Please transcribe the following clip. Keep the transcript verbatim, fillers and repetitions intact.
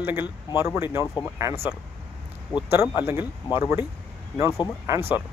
അല്ലെങ്കിൽ മറുപടി, noun form answer. ഉത്തരം അല്ലെങ്കിൽ മറുപടി, noun form answer.